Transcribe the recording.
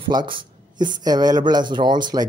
Flux is available as rolls like